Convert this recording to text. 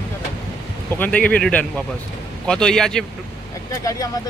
ওখান থেকে ফির রিটার্ন वापस। কত ইয়ে আছে? একটা গাড়ি আমাদের।